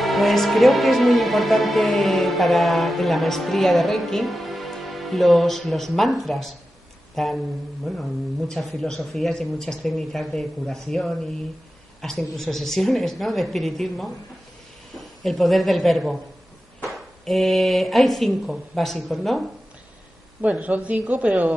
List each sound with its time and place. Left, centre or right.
0.0 s a woman's voice: centre
20.4 s a woman's voice: centre